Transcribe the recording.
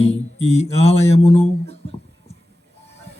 ఈ ఆలయమును.